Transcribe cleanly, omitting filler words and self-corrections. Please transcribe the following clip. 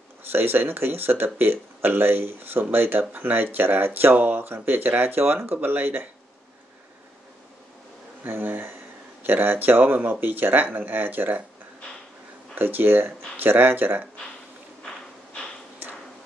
ស្អីស្អីហ្នឹងឃើញសិតតែពាក្យបាលី សំបីតែផ្នែកចរាចរណ៍ ខាងពាក្យចរាចរណ៍ហ្នឹងក៏បាលីដែរហ្នឹងហើយ។ ចរាចរណ៍មកពីចរៈនិងអាចរៈ ទៅជាចរាចរៈ។